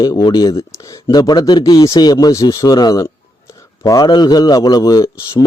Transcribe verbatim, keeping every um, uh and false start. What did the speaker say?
ஓடியது. இந்த படத்திற்கு இசை எம் எஸ் விஸ்வநாதன். பாடல்கள் அவ்வளவு சுமார்.